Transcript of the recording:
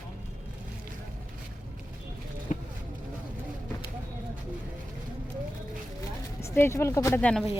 Stretchable कपड़ा देना भैया।